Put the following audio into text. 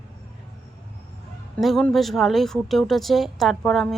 দেখুন বেশ ভালোই ফুটে উঠেছে। তারপর আমি